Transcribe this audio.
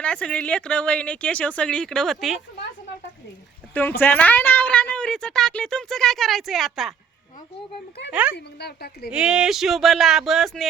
नाही, सगळी लेकरं, वहिनी, केशव सगळी इकडे होती. माझं नाव टाकले. तुमचं नाही, नवरा नवरीचं टाकले. तुमचं काय करायचंय आता? अगो बाई, मग काय माहिती, मग नाव टाकले. ए शुभ लाभ.